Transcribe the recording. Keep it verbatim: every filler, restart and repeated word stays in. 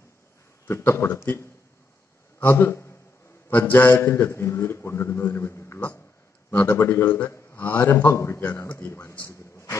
തിട്ടപ്പെടുത്തി അത് പഞ്ചായത്തിന്റെ അധീനതയിൽ കൊണ്ടുവരുന്നതിന് വേണ്ടിയിട്ടുള്ള നടപടികളുടെ ആരംഭം കുറിക്കാനാണ് തീരുമാനിച്ചിരിക്കുന്നത്.